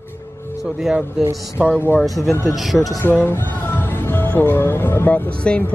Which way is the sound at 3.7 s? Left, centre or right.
Left.